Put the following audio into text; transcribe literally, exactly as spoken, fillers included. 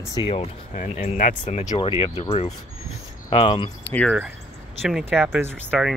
Sealed, and, and that's the majority of the roof. Um, your chimney cap is starting